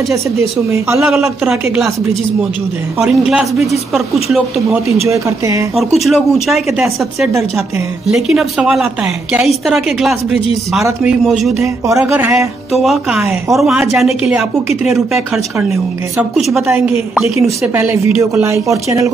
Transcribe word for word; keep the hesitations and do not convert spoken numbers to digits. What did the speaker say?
जैसे देशों में अलग अलग तरह के ग्लास ब्रिजेस मौजूद हैं और इन ग्लास ब्रिजेस पर कुछ लोग तो बहुत इंजॉय करते हैं और कुछ लोग ऊंचाई के दहशत से डर जाते हैं। लेकिन अब सवाल आता है, क्या इस तरह के ग्लास ब्रिजेस भारत में भी मौजूद है और अगर है तो वह कहाँ है और वहाँ जाने के लिए आपको कितने रुपए खर्च करने होंगे, सब कुछ बताएंगे। लेकिन उससे पहले वीडियो को लाइक और चैनल को।